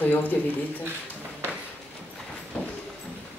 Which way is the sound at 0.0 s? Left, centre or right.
Left.